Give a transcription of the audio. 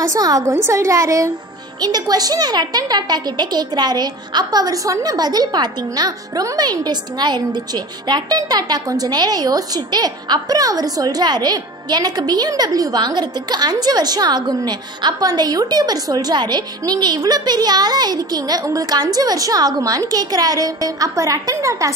மாதம் ஆகும்னு சொல்கிறாரு. இந்த கொஷினை ரத்தன் டாட்டா கிட்ட கேட்குறாரு. அப்போ அவர் சொன்ன பதில் பார்த்தீங்கன்னா ரொம்ப இன்ட்ரெஸ்டிங்காக இருந்துச்சு. ரத்தன் டாட்டா கொஞ்ச நேரம் யோசிச்சுட்டு அப்புறம் அவர் சொல்கிறாரு, எனக்கு BMW வாங்குறதுக்கு 5 வருஷம் ஆகும்னு. அப்போ அந்த யூடியூபர் சொல்கிறாரு, நீங்கள் இவ்வளோ பெரிய ஆளாக இருக்கீங்க, உங்களுக்கு 5 வருஷம் ஆகுமான்னு கேட்குறாரு. அப்போ ரத்தன் டாட்டா